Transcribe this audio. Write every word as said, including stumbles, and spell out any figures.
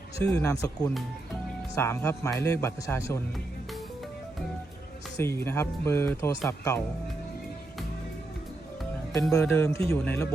ชื่อนามสกุล สาม ครับ หมายเลขบัตรประชาชน สี่ นะครับ เบอร์โทรศัพท์เก่า เป็นเบอร์เดิมที่อยู่ในระบบ